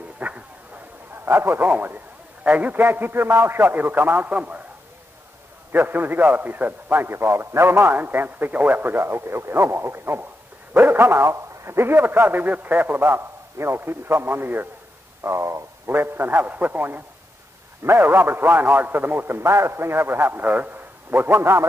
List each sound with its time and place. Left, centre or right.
0.2 s a sound: right
1.2 s a man's voice: right
4.4 s a sound: right
5.7 s a man's voice: right
8.0 s a man's voice: right
10.7 s dog: right
11.0 s a man's voice: right
15.2 s speech: right
15.9 s a man's voice: right